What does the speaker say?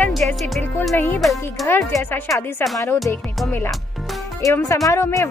जैसी बिल्कुल नहीं बल्कि घर जैसा शादी समारोह देखने को मिला। एवं समारोह में।